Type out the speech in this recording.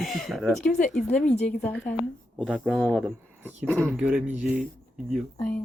Hiç kimse izlemeyecek zaten. Odaklanamadım. Kimsenin göremeyeceği video. Aynen.